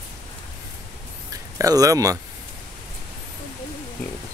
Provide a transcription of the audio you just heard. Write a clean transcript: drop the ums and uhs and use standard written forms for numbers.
É lama.